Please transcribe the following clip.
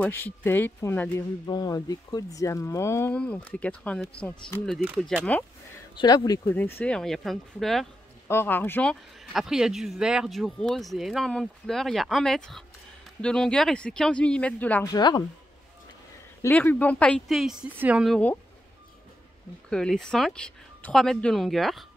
Washi tape, on a des rubans déco diamant, donc c'est 89 centimes le déco diamant. Ceux-là, vous les connaissez, hein, il y a plein de couleurs, or, argent. Après, il y a du vert, du rose, il y a énormément de couleurs. Il y a 1 mètre de longueur et c'est 15 mm de largeur. Les rubans pailletés ici, c'est 1 euro. Donc les 5, 3 mètres de longueur.